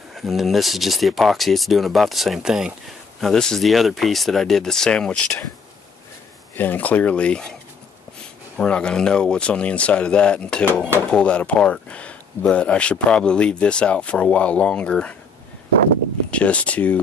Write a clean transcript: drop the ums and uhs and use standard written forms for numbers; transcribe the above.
And then this is just the epoxy. It's doing about the same thing. Now this is the other piece that I did that's sandwiched, and clearly we're not going to know what's on the inside of that until I pull that apart. But I should probably leave this out for a while longer just to